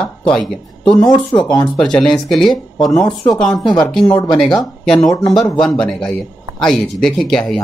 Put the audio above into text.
तो आइए, तो notes to accounts पर चलें इसके लिए, और notes to accounts में वर्किंग नोट बनेगा या नोट नंबर 1 बनेगा ये। आइए जी देखें क्या है।